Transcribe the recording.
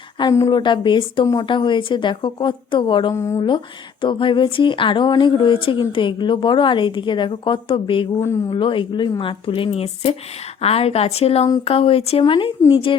আর মূলোটা বেশ তো মোটা হয়েছে, দেখো কত বড় মূলো। তো ভেবেছি আরও অনেক রয়েছে, কিন্তু এগুলো বড়। আর এইদিকে দেখো কত বেগুন মূলো, এগুলোই মা তুলে নিয়ে এসছে। আর গাছে লঙ্কা হয়েছে, মানে নিজের।